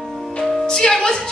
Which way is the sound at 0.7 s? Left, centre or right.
Centre.